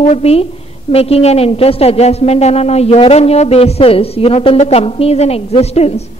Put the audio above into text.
Would be making an interest adjustment, and on a year-on-year basis, till the company is in existence.